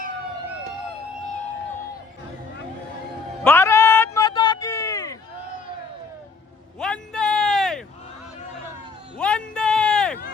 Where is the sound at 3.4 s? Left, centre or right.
Centre.